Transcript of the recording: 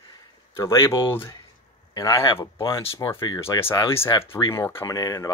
They're labeled, and I have a bunch more figures. Like I said, I at least have 3 more coming in.